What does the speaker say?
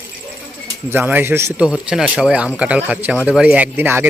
জামাই ষষ্ঠী তো হচ্ছে না, সবাই আম কাঁঠাল খাচ্ছে। আমাদের বাড়ি একদিন আগে।